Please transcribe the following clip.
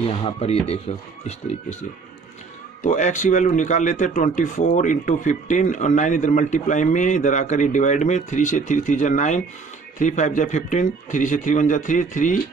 यहाँ पर ये देखो इस तरीके से। तो x की वैल्यू निकाल लेते हैं 24 इंटू 15 और 9 इधर मल्टीप्लाई में, इधर आकर ये डिवाइड में, 3 से 3 3 जा 9, 3 5 जा 15, 3 से 3 1 जा 3, 3।